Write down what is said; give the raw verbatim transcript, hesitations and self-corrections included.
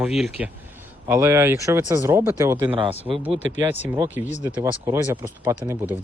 Самовільки. Але якщо ви це зробите один раз, ви будете п'ять-сім років їздити, у вас корозія проступати не буде.